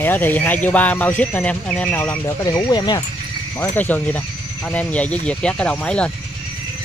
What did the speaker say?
Thì 2,3 triệu bao ship anh em nào làm được thì hú em nha. Mỗi cái sườn gì nè, anh em về với việc gác cái đầu máy lên.